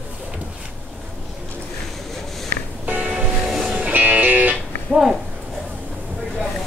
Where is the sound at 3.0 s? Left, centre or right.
Centre.